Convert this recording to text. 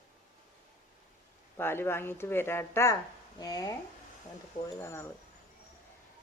പാല് വാങ്ങിയിട്ട് വരാട്ടാ. എന്നിട്ട് പോയതാണ് ആള്.